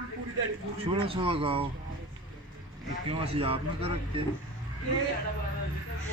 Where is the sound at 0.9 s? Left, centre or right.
Centre.